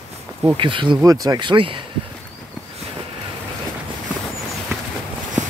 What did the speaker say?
Walking through the woods actually.